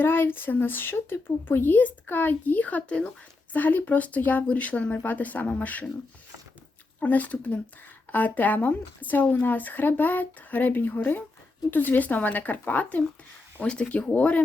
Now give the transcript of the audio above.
Drive — це у нас що, типу, поїздка, їхати. Ну, взагалі, просто я вирішила намалювати саме машину. Наступна тема — це у нас хребет, гребінь гори. Ну, тут, звісно, у мене Карпати, ось такі гори.